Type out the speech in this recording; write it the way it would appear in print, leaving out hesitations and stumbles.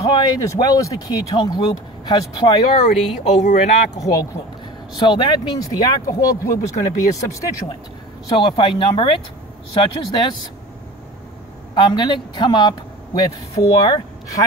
Aldehyde, as well as the ketone group, has priority over an alcohol group. So that means the alcohol group is going to be a substituent. So if I number it, such as this, I'm going to come up with 4.